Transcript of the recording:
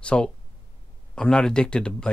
So I'm not addicted to